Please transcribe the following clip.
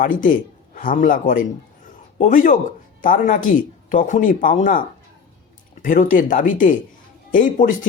বাড়িতে হামলা করেন। অভিযোগ, তার নাকি তখনই পাওনা ফেরতের দাবিতে এই পরিস্থিতি।